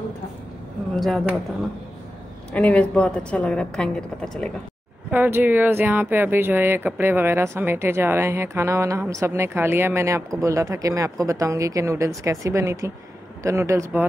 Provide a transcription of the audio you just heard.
ज़्यादा होता है ना। एनीवेज बहुत अच्छा लग रहा है, अब खाएंगे तो पता चलेगा। और जी व्यूअर्स, यहाँ पे अभी जो है ये कपड़े वगैरह समेटे जा रहे हैं। खाना वाना हम सब ने खा लिया। मैंने आपको बोला था कि मैं आपको बताऊंगी कि नूडल्स कैसी बनी थी, तो नूडल्स बहुत।